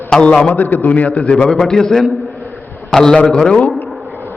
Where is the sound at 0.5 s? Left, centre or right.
Left.